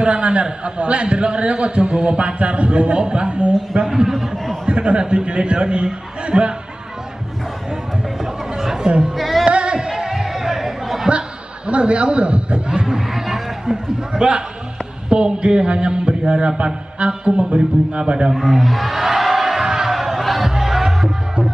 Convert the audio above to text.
Ora nandar. Apa? Lek ndelok reog aja nggawa pacar, nggawa mbahmu. Mbah. Ora digledoni. Mbak. Mbak, nomor WA-mu, Bro. Mbak, Pongge hanya memberi harapan, aku memberi bunga padamu.